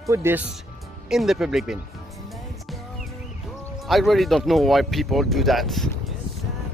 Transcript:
Put this in the public bin. I really don't know why people do that.